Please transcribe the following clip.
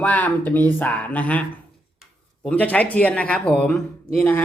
ว่ามันจะมีสารนะฮะ ผมจะใช้เทียนนะครับผมนี่นะฮะ